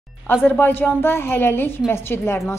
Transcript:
Azərbaycanda hələlik məscidlərin.